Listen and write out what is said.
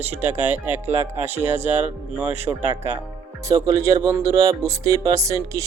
টাকায় 1,80,900 টাকা। সো কলিজার বন্ধুরা, বুঝতেই পারছেন কি।